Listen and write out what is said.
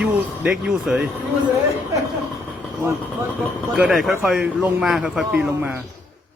เด็กอยู่เสย อยู่เสย โอ้ ก็ได้ค่อยๆ ลงมา ค่อยๆ ปีนลงมา